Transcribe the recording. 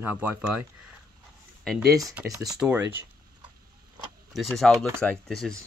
Have Wi-Fi. And this is the storage. This is how it looks like. This is